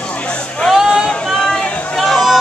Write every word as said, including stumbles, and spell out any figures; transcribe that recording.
Oh my God!